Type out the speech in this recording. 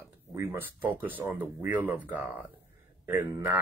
We must focus on the will of God and not